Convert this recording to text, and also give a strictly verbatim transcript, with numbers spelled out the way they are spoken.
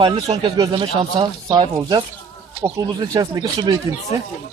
Halini son kez gözleme şansına sahip olacağız. Okulumuzun içerisindeki su birikintisi.